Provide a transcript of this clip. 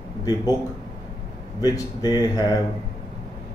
The book which they have.